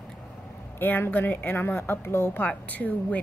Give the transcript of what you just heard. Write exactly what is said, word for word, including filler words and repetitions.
And I'm gonna and I'm gonna upload part two with.